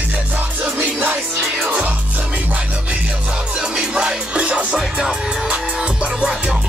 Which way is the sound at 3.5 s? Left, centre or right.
Centre.